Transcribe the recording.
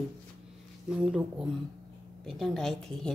มึงลูกอม เป็นจั่งใดถือเห็น